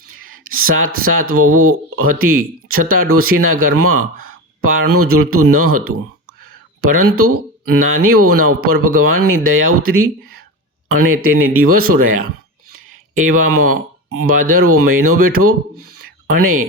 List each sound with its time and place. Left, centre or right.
0.5 s speech: right
6.9 s speech: right
13.1 s speech: right